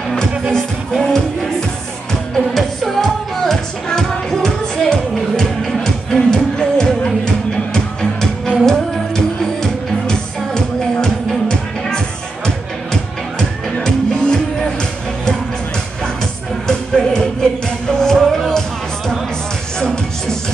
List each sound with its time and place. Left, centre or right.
0.1 s music: centre
16.6 s music: centre